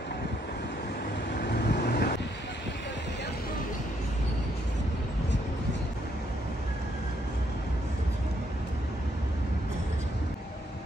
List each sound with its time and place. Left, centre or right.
1.4 s vehicle: left